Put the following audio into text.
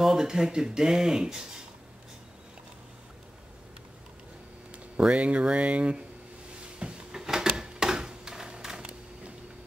Call Detective Danks. Ring, ring.